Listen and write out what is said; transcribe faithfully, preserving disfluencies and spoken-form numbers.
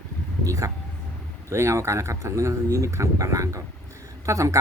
นี่ครับ สวยงามกันนะครับทางนี้เป็นทางปลางครับ ถ้าทำการ